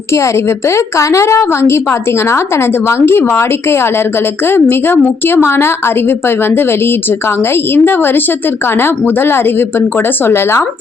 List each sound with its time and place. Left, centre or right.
0.1 s a woman's voice: left